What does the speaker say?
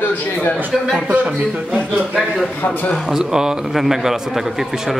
Pontosan mi történt? Hát a rend megválasztották a képviselőt.